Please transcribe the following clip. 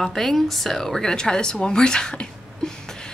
Shopping, so we're gonna try this one more time.